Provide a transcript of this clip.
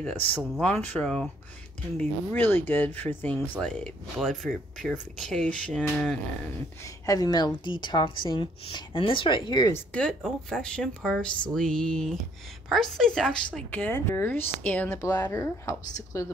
That cilantro can be really good for things like blood purification and heavy metal detoxing. And this right here is good old-fashioned parsley. Parsley is actually good. And the bladder helps to clear the